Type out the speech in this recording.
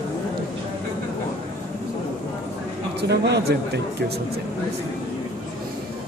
こちらが全天球撮影です。